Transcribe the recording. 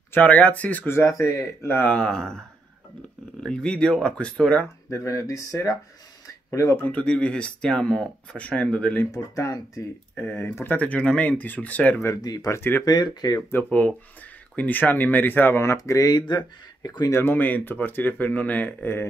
Ciao ragazzi, scusate il video a quest'ora del venerdì sera. Volevo appunto dirvi che stiamo facendo delle importanti aggiornamenti sul server di Partire Per, che dopo 15 anni meritava un upgrade e quindi al momento Partire Per non è